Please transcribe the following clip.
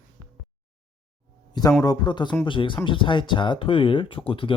이상으로 프로토 승부식 34회차 토요일 축구 두